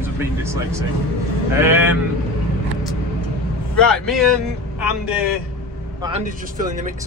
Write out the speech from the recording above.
Of being dyslexic. Right, me and Andy, Andy's just filling the mix.